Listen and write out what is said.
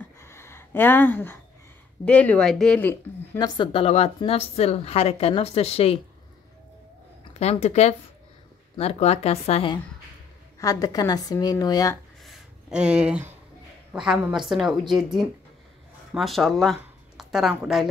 Ya daily waay, daily نفس الطلبات، نفس الحركة، نفس الشيء. فهمتوا كيف؟ Marka waa kaasahe, hadda kanaa sameynooya. Waxaa mamarsanaya ujeediin, maasha Allah, khataraan ku dhahay.